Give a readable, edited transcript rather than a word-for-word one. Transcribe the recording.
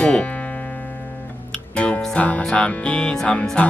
5 6 4 3 2 3 4.